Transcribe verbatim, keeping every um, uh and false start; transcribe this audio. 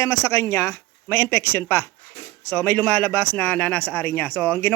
Sa kanya, may infection pa. So may lumalabas na nana sa ari niya. So ang ginawa